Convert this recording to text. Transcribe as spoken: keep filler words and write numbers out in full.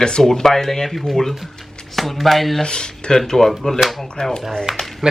เหลือศูนย์ใบเลยไงพี่ภูล ศูนย์ใบเลย Turn จั่วรวดเร็วคล่องแคล่ว ได้ไม่